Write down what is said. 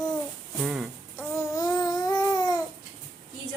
হুম। কি?